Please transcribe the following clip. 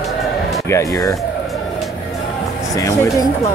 You got your sandwich.